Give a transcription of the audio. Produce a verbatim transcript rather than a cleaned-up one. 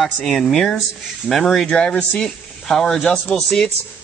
And mirrors, memory driver's seat, power adjustable seats.